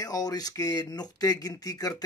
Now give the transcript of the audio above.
और इसके नुक्ते गिनती करते।